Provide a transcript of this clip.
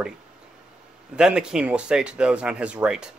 Then the king will say to those on his right,